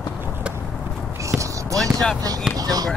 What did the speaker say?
One shot from each, and we're